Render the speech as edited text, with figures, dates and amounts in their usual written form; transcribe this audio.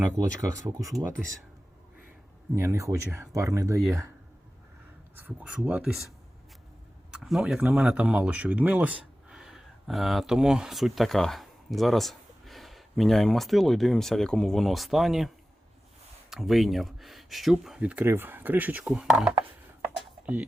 На кулачках сфокусуватись. Ні, не хоче, пар не дає сфокусуватись. Ну, як на мене, там мало що відмилось. Тому суть така. Зараз міняємо мастило і дивимося, в якому воно стані. Вийняв щуп, відкрив кришечку і